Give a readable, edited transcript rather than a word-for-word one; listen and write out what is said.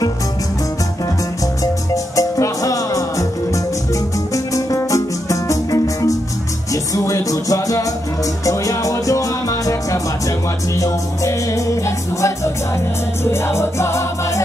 Aha. Yesu eto tsɔ ɖe, to ya wo do ame aɖeke mate ŋu ati o. Yesu eto tsɔ ɖe, to ya wo do ame.